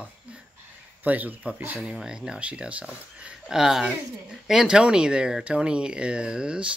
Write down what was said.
Plays with the puppies anyway. No, she does help. And Tony there. Tony is